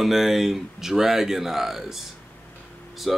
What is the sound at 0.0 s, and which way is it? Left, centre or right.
Speech, centre.